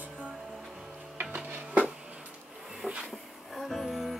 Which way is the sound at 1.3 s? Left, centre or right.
Right.